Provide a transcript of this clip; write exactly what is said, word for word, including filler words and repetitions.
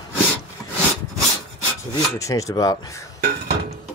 So these were changed about.